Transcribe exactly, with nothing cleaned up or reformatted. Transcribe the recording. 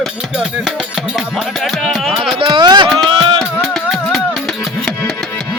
પૂજા ને હા દાદા.